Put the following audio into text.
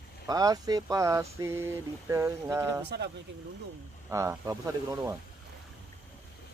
Pasir-pasir di tengah. Kira besar dah punya gelundung. Ah, kalau besar dia gelundung ah.